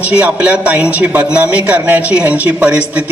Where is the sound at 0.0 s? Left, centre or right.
Centre.